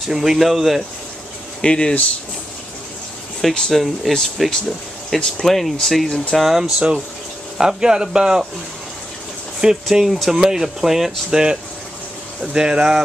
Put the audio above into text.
And we know that it is it's planting season time. So I've got about 15 tomato plants that I